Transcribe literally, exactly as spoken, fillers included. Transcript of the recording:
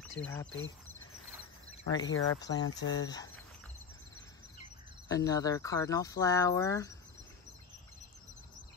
Too happy. Right here I planted another cardinal flower.